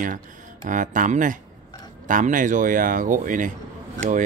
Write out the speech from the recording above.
tắm này, rồi gội này, rồi.